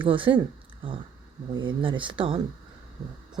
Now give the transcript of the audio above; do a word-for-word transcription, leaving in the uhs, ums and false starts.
이것은 어, 뭐 옛날에 쓰던 뭐.